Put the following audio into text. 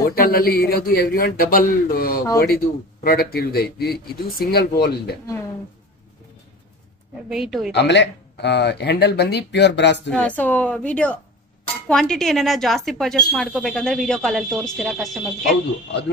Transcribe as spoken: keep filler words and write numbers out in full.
Hotel ಅಲ್ಲಿ ಇರೋದು every one double ಬಾಡಿದು product ಇರುದೆ. ಇದು- ಇದು ಸಿಂಗಲ್ ರೋಲ್ ಇದೆ. ವೆಯ್ಟು ಇದೆ. ಆಮೇಲೆ ಹ್ಯಾಂಡಲ್ ಬಂದು pure brass. So video quantity ಏನಾರ ಜಾಸ್ತಿ ಪರ್ಚೇಸ್ ಮಾಡ್ಕೋಬೇಕಂದ್ರೆ ವಿಡಿಯೋ ಕಾಲಲ್ಲಿ ತೋರಿಸ್ತೀರಾ ಕಸ್ಟಮರ್ಸ್ಗೆ? ಹೌದು, ಅದು.